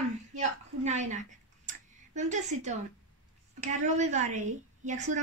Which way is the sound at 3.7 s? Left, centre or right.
Centre.